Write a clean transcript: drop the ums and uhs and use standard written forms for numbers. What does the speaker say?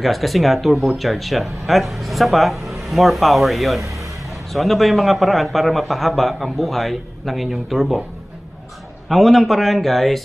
Gas kasi nga turbocharged siya. At isa pa, more power yon. So ano ba yung mga paraan para mapahaba ang buhay ng inyong turbo? Ang unang paraan guys